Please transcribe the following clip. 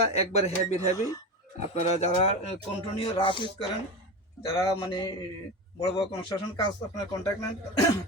একবার heavy heavy. আপনারা যারা continue rough use করেন, যারা মানে বড় বড় কনস্ট্রাকশন কাজ আপনার কন্ট্যাক্ট নেন।